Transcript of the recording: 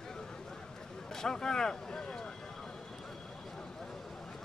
सरकार।